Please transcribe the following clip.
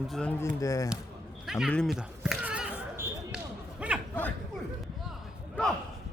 잔디인데 안 밀립니다.